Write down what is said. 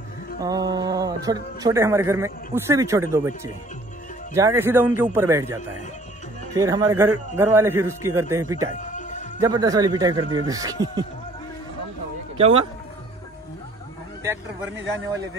छोटे छोटे हमारे घर में उससे भी छोटे दो बच्चे हैं, जाके सीधा उनके ऊपर बैठ जाता है। फिर हमारे घर वाले फिर उसकी करते हैं पिटाई, जबरदस्त वाली पिटाई कर दी है उसकी। क्या हुआ? हम ट्रैक्टर भरने जाने वाले थे।